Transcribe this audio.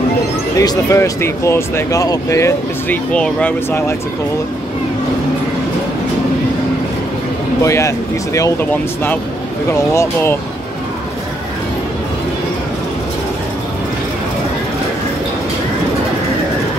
These are the first E-Claws they got up here. This is E-Claw Row, as I like to call it. But yeah, these are the older ones now. We've got a lot more.